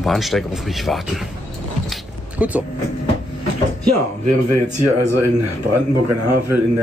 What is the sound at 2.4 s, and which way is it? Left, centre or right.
Speech, centre.